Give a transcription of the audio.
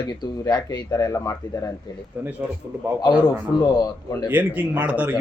ಆಗಿತ್ತು, ಇವ್ರು ಯಾಕೆ ಈ ತರ ಎಲ್ಲ ಮಾಡ್ತಿದ್ದಾರೆ ಅಂತೇಳಿ. ತನಿಷ್ ಅವರು ಫುಲ್ ಅವರು ಫುಲ್ ಹತ್ಕೊಂಡೆ. ಏನ್ ಹಿಂಗ್ ಮಾಡ್ತಾರೆ?